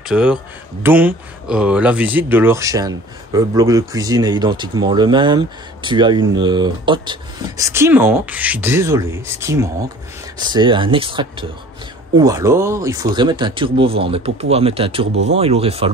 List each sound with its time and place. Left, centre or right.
0.0 s speech: centre